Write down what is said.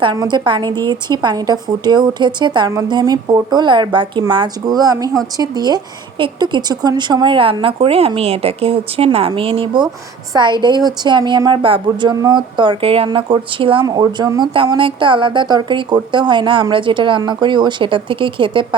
তার মধ্যে পানি দিয়েছি, পানিটা ফুটেও উঠেছে। তার মধ্যে আমি পটল আর বাকি মাছগুলো আমি হচ্ছে দিয়ে একটু কিছুক্ষণ সময় রান্না করে আমি এটাকে হচ্ছে নামিয়ে নিব। সাইডেই হচ্ছে আমি আমার বাবুর জন্য তরকারি রান্না করছিলাম। ওর জন্য তেমন একটা আলাদা তরকারি করতে হয় না, আমরা যেটা রান্না করি ও সেটার থেকেই খেতে পায়।